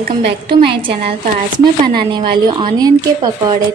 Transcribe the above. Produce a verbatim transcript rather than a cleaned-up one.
Welcome back to my channel. तो आज मैं बनाने वाली हूँ ऑनियन के पकौड़े।